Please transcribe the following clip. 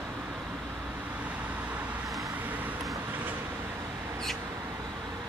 (no speech)